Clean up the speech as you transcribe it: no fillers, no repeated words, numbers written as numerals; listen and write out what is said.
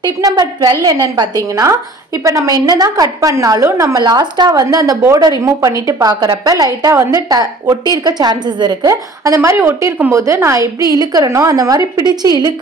Tip number 12 என்னன்னு பார்த்தீங்கன்னா, இப்போ நம்ம என்னதான் கட் பண்ணாலும் நம்ம லாஸ்ட்டாக வந்து அந்த போர்டை ரிமூவ் பண்ணிட்டு பார்க்குறப்ப லைட்டாக வந்து ஒட்டி இருக்க சான்சஸ் இருக்குது. அந்த மாதிரி ஒட்டி இருக்கும்போது நான் எப்படி இழுக்கிறேனோ அந்த மாதிரி பிடிச்சு.